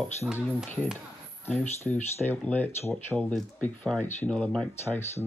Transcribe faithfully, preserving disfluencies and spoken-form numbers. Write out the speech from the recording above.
Boxing as a young kid. I used to stay up late to watch all the big fights, you know, the Mike Tyson.